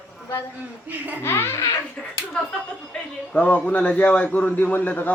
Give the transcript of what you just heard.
कवा कुणाला जेवाय करून दे म्हणलं तर.